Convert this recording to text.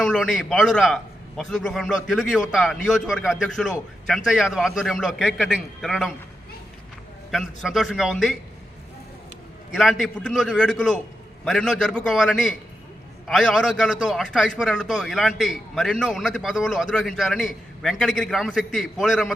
లోని బాలుర వసతి గృహంలో తెలుగు యువత నియోజకవర్గ అధ్యక్షులు చెంచయ్య యాదవ్ ఆధ్వర్యంలో కేక్ కటింగ్ జరగడం సంతోషంగా ఉంది. ఇలాంటి పుట్టినరోజు వేడుకలు మరెన్నో జరుపుకోవాలని, ఆయు ఆరోగ్యాలతో అష్ట ఐశ్వర్యాలతో ఇలాంటి మరెన్నో ఉన్నత పదవులు అధిరోహించాలని వెంకటగిరి గ్రామశక్తి పోలేరమ్మ.